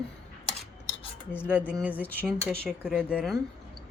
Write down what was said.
İzlediğiniz için teşekkür ederim.